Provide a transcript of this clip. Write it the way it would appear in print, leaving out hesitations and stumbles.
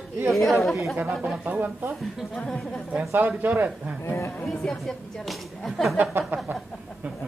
Iya, viral ki, karena pengetahuan toh. Yang salah dicoret. Ini siap-siap bicara juga.